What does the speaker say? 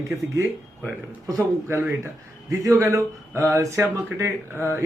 ব্যাংকেতে গিয়ে করে নেবেন। প্রথম গেল এটা। দ্বিতীয় গেল শেয়ার মার্কেটে।